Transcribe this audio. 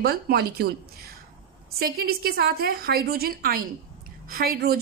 Molecule. Second इसके साथ है hydrogen ion.